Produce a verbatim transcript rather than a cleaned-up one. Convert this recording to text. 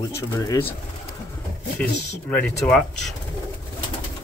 Whichever it is. She's ready to hatch.